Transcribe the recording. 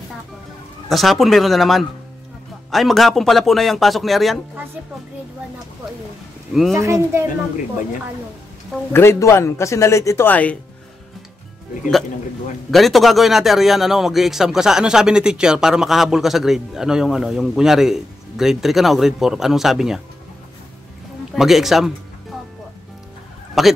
Tapos. Tapos hapon meron na naman. Opo. Ay, maghapon pala po na yung pasok ni Arian. Kasi po grade 1 na po yun. Sa kinder man po, Anong grade ba niya? ano. Kung Grade 1 kasi na late ito ay. Grade 1. Ganito gagawin natin, Arian, ano, mag-exam ka sa anong sabi ni teacher para makahabol ka sa grade? Ano yung kunyari grade 3 ka na o grade 4? Anong sabi niya? Mag-exam? Opo. Pakita.